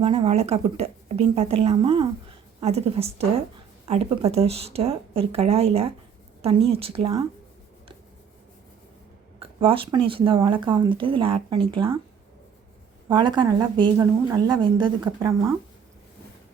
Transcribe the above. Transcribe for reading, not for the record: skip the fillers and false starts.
வாழைக்காய் புட்டு அப்படின்னு பார்த்துடலாமா? அதுக்கு ஃபஸ்ட்டு அடுப்பு பற்ற வச்சுட்டு ஒரு கடாயில் தண்ணி வச்சுக்கலாம். வாஷ் பண்ணி வச்சுருந்த வாழைக்காய் வந்துட்டு இதில் ஆட் பண்ணிக்கலாம். வாழைக்காய் நல்லா வேகணும். நல்லா வெந்ததுக்கப்புறமா.